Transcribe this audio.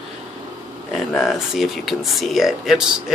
And see if you can see it. It's